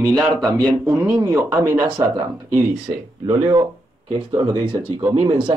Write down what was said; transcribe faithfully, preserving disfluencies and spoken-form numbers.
Similar también, un niño amenaza a Trump y dice, lo leo, que esto es lo que dice el chico: mi mensaje.